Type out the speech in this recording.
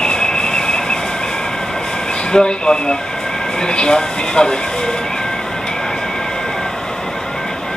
静岡に停まります。お出口は右側です。